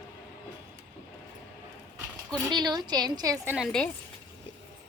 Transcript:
కుండీలు చేంజ్ చేశానండి.